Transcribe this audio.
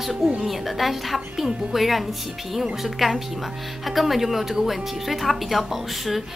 是雾面的，但是它并不会让你起皮，因为我是干皮嘛，它根本就没有这个问题，所以它比较保湿。